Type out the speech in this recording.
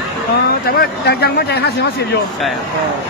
แต่ว่ายังมั่นใจ50-50อยู่ ใช่ครับ